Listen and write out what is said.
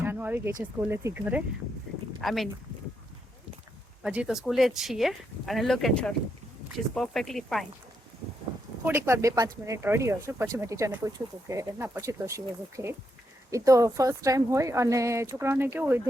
જાનુ આવી ગઈ છે સ્કૂલેથી ઘરે. I mean, હજી તો સ્કૂલે જ છીએ અને look at her, she is perfectly fine. થોડીક વાર 2-5 મિનિટ રડી હશે, પછી મેં ટીચરને પૂછ્યું હતું કે ના, પછી તો she was okay. એ તો ફર્સ્ટ ટાઈમ હોય અને છોકરાઓને કેવું હોય.